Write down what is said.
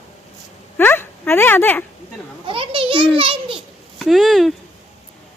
అదే అదే. 2 ఇయర్లు అయింది.